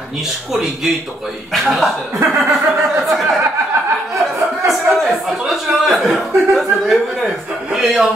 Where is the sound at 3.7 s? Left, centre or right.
Right.